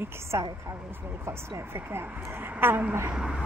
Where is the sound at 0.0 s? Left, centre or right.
Right.